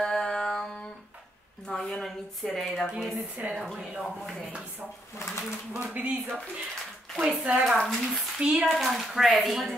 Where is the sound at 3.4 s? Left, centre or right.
Right.